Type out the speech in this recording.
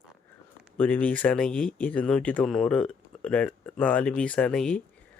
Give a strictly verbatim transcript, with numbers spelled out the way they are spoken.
ഒരു പീസാണെങ്കിൽ ഇരുന്നൂറ്റി തൊണ്ണൂറ്, നാല് പീസാണെങ്കിൽ.